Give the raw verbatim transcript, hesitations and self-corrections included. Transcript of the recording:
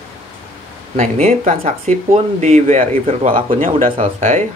Nah, ini transaksi pun di B R I virtual akunnya udah selesai.